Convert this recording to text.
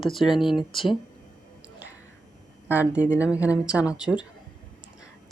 চিড়া নিয়ে নিচ্ছি। আর দিয়ে দিলাম এখানে আমি চানাচুর।